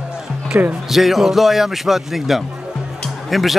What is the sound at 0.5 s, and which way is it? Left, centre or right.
Speech, right.